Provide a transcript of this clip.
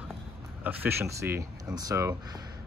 Efficiency. And so